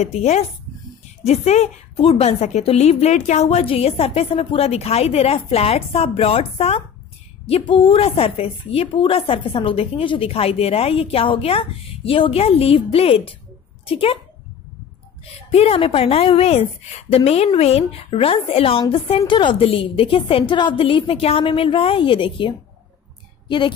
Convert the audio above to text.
देती है जिससे फूड बन सके। तो लीफ ब्लेड क्या हुआ, जो ये सरफेस हमें पूरा दिखाई दे रहा है, फ्लैट सा, ब्रॉड सा, ये पूरा सरफेस हम लोग देखेंगे जो दिखाई दे रहा है, ये क्या हो गया, ये हो गया लीफ ब्लेड, ठीक है। फिर हमें पढ़ना है veins. The main vein runs along the centre of the leaf. देखिए centre of the leaf में क्या हमें मिल रहा है, ये देखिए, ये देखिए।